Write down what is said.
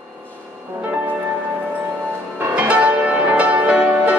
(no speech)